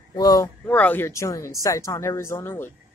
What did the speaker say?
Well, we're out here chilling in Sacaton, Arizona with